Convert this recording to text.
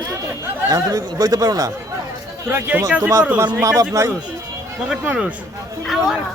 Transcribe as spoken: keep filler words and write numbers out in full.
এখন তুমি কইতে পারো না? তোরা কি এই কাজই তোমার- তোমার- করস? এই তোমার মা বাপ নাই? কাজই করস? পকেট মানুষ।